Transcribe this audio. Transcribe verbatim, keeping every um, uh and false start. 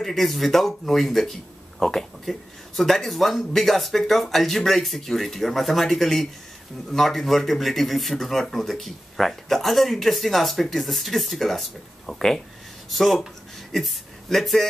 It is without knowing the key. Okay. Okay. So that is one big aspect of algebraic security, or mathematically not invertibility if you do not know the key. Right. The other interesting aspect is the statistical aspect. Okay. So it's, let's say,